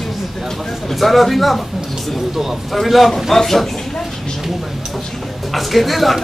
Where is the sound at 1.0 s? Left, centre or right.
Centre.